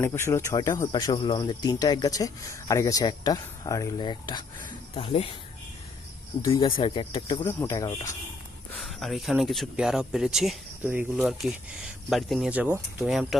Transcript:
এই পাশে হলো 6টা, ওই পাশে হলো আমাদের 3টা এক গাছে, আর এক গাছে একটা, আর হলো একটা, তাহলে দুই গাছে আর কি একটা একটা করে মোট 11টা। আর এখানে কিছু পেয়ারাও পেরেছি, তো এগুলো আর কি বাড়িতে নিয়ে যাব। তো এই আমটা।